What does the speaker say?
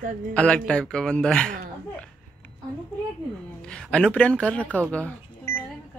अलग टाइप का बंदा है। अनुप्रिया क्यों नहीं आई? अनुप्रिया ने कर रखा होगा।